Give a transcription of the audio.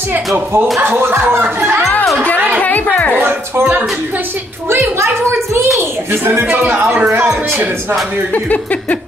No, pull it towards you. No, get a paper. Pull it towards you. Push it towards. Wait, why towards me? Because then it's on the outer edge and it's not near you.